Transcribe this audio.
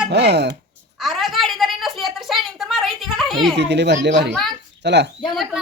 हा. अरे, गाडी जरी नसली तर शायनिंग तर मारा येते का नाही? इथे दिले भारी, लय भारी. चला.